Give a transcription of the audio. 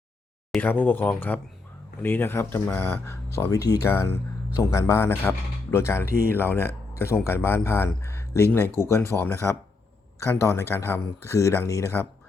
ดีครับผู้ปกครองครับ วันนี้นะครับจะมาสอนวิธีการส่งการบ้านนะครับ โดยการที่เราเนี่ยจะส่งการบ้านผ่านลิงก์ใน Google Form นะครับ ขั้นตอนในการทำคือดังนี้นะครับ